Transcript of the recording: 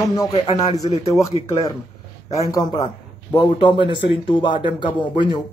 Ñoo koy analyser te wax gi clair na. Yaa ngi comprendre? Boobu tombé ne Serigne Touba dem Gabon ba ñëw.